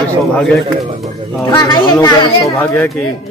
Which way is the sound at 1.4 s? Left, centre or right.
Centre.